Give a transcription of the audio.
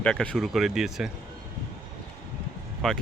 ডাকা শুরু করে দিয়েছে। পাখি।